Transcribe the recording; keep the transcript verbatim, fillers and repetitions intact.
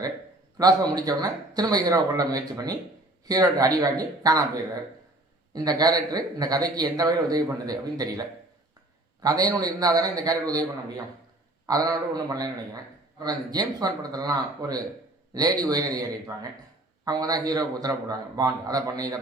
Flashback முடிச்ச உடனே திரும்ப ஹீரோவை கொல்ல முயற்சி பண்ணி ஹீரோட்ட அடி வாங்கி காணாம போயிடுறாரு. இந்த கேரக்டர் இந்த கதைக்கு எந்த வகையில் உதவி பண்ணுது அப்படின்னு தெரியல. கதைன்னு ஒன்று இருந்தால் தானே இந்த கேரக்டர் உதவி பண்ண முடியும். அதனால ஒன்றும் பண்ணலன்னு நினைக்கிறேன். அப்புறம் இந்த ஜேம்ஸ் பாண்ட் படத்துலலாம் ஒரு லேடி உயரதிகாரி இருப்பாங்க. அவங்க தான் ஹீரோவுக்கு உத்தரவு போடுவாங்க, பாண்ட் அதை பண்ணு இதை.